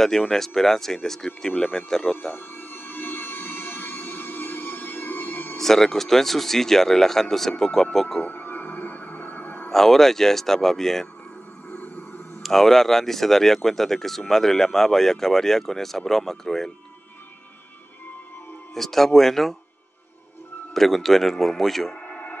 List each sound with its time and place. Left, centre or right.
0.1 s speech: centre
2.3 s music: left
5.6 s speech: centre
8.3 s music: left
9.7 s speech: centre
11.7 s a sound: left
12.4 s speech: centre
18.8 s speech: centre
20.7 s speech: centre
21.9 s a sound: left